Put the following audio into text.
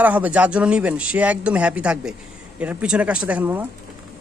হবে, যার জন্য নিবেন সে একদম হ্যাপি থাকবে। এটার পিছনে কাজটা দেখেন মামা।